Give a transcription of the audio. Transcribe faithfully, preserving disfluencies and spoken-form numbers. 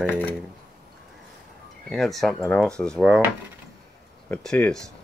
He, he had something else as well. Matthias.